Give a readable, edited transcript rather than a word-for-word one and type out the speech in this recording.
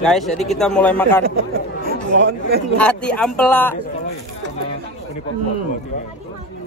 Guys, jadi kita mulai makan hati ampela.